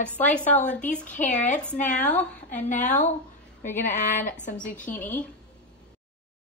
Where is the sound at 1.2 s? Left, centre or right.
Left.